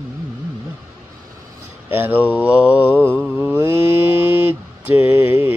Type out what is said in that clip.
And a lovely day.